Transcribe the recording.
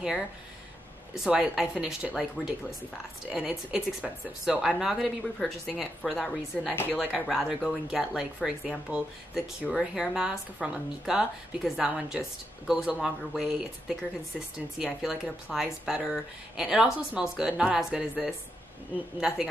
Hair. So I finished it like ridiculously fast, and it's expensive. So I'm not going to be repurchasing it for that reason. I feel like I'd rather go and get, like, for example, the Cure hair mask from Amika, because that one just goes a longer way. It's a thicker consistency. I feel like it applies better, and it also smells good. Not as good as this. Nothing.